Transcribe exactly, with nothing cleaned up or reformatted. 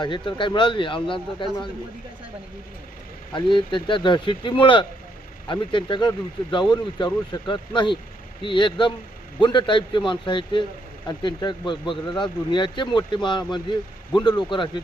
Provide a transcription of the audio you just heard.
हे तर काही मिळालं नाही, अनुदान तर काही मिळालं नाही. आणि त्यांच्या दहशतीमुळं आम्ही त्यांच्याकडे विच- जाऊन विचारू शकत नाही की एकदम गुंड टाईपचे माणसं आहेत ते आणि त्यांच्या ब बगलेला दुनियाचे मोठे मा म्हणजे गुंड लोक राहते.